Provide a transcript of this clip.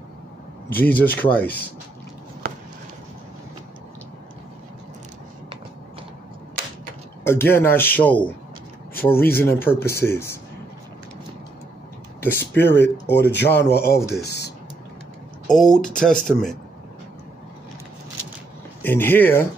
Jesus Christ. Again, I show, for reason and purposes, the spirit or the genre of this Old Testament. And here,